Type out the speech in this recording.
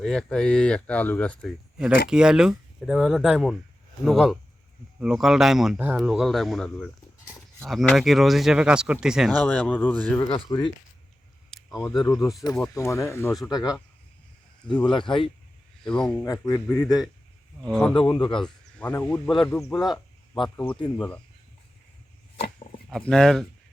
এই একটা আলু গাছ থেকে। এটা কি আলু? এটা হলো diamond local. Local diamond. হ্যাঁ, লোকাল ডায়মন্ড আলু এটা। আপনারা কি রোজ হিসেবে কাজ করতেছেন? হ্যাঁ ভাই, আমরা রোজ হিসেবে কাজ করি। আমাদের রোজ হচ্ছে বর্তমানে 900 টাকা, দুই বেলা খাই এবং এক প্লেট বিড়ি দেয়। সন্ধ্যা বন্ধ কাজ, মানে উঠবেলা ডুববেলা ভাত খাবো তিন বেলা। আপনার।